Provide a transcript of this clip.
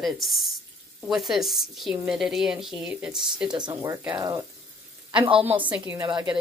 It's with this humidity and heat, it doesn't work out. I'm almost thinking about getting